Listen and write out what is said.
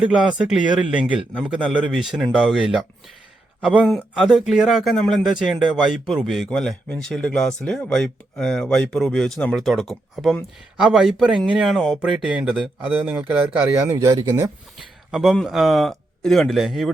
Glass clear ഇല്ലെങ്കിൽ നമുക്ക് നല്ലൊരു വിഷൻ ഉണ്ടാവുകയില്ല. അപ്പം അത് ക്ലിയർ ആക്കാൻ നമ്മൾ എന്താ ചെയ്യേണ്ടത്? വൈപ്പർ ഉപയോഗിക്കും അല്ലേ? വിൻഷീൽഡ് ഗ്ലാസ്സിൽ വൈപ്പർ ഉപയോഗിച്ച് നമ്മൾ തുടക്കും. അപ്പം ആ വൈപ്പർ എങ്ങനെയാണ് ഓപ്പറേറ്റ് ചെയ്യേണ്ടത് അത് നിങ്ങൾക്ക് എല്ലാവർക്കും അറിയാമെന്ന് വിചാരിക്കുന്നത്. അപ്പം ഇത് കണ്ടില്ലേ, ഇവിടെ.